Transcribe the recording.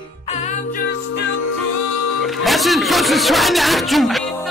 Was ist das für eine Achtung?